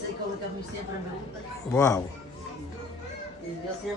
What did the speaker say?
Wow. Y yo siempre.